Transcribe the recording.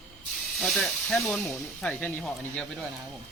เราจะแค่รวนหมูใส่แค่นี้พออันนี้เยอะไปด้วยนะครับผม